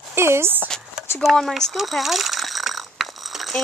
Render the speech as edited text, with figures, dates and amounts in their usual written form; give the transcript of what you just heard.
Is to go on my Skilpad.